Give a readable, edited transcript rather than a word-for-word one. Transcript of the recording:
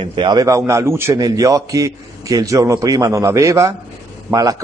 Aveva una luce negli occhi che il giorno prima non aveva, ma la